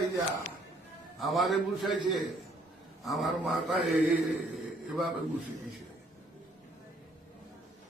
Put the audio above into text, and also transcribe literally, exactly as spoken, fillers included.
আমারে বুঝাইছে, আমার মাথায় এভাবে ঘুষি দিছে।